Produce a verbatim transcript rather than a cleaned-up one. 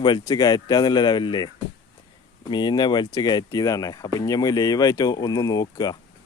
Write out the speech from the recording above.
വലിച്ച് കയറ്റാന്നുള്ള ലെവലിലേ മീനിനെ വലിച്ച് കയറ്റിയതാണ്. അപ്പം ഇനി നമുക്ക് ലൈവായിട്ട് ഒന്ന് നോക്കുക.